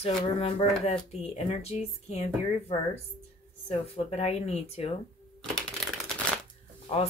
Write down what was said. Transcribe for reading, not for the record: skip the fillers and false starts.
So remember that the energies can be reversed, so flip it how you need to.